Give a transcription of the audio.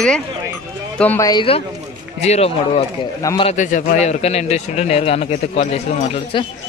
ఇది 9503. Okay, number అయితే చెప్పిన ఎవరికైనా ఇంట్రెస్ట్ ఉంటే నేరుగా అన్నకైతే కాల్ చేసి మాట్లాడచ్చు.